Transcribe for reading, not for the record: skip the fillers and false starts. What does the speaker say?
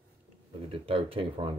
Look at the 13th run.